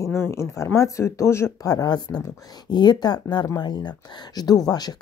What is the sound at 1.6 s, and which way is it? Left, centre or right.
A woman's voice, left.